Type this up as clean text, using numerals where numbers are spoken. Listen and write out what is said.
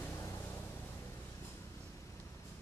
(no speech)